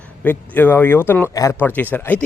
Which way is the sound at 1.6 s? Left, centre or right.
Left.